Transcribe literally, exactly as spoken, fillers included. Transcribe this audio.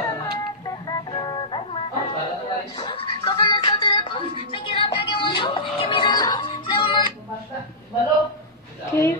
Okay.